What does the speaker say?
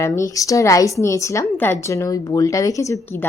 আমি extra rice নিয়েছিলাম, তার জন্য ওই বোলটা দেখেছো কি।